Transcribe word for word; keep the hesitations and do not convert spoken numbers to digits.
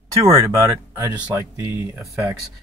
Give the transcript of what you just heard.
Too worried about it. I just like the effects.